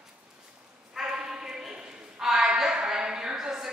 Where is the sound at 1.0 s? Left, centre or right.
Centre.